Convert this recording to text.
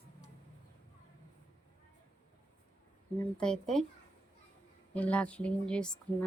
ఎంతైతే ఇలా క్లీన్ చేసుకున్నాను.